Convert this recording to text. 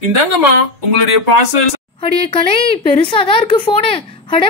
இந்தாங்கம்மா உங்களுடைய பார்சல். அடியே கலை, பெருசாதான் இருக்கு போனு. அட.